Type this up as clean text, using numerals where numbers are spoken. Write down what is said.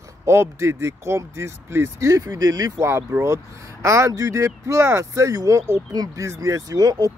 Update dey come this place. If you dey live for abroad and you dey plan say you wan open business, you wan open.